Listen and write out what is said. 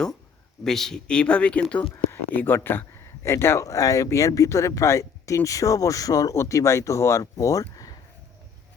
বেশি। এইভাবে কিন্তু এই ঘরটা এটা এর ভিতরে প্রায় 300 বছর অতিবাহিত হওয়ার পর।